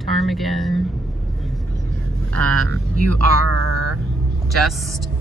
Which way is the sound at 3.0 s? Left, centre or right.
Right.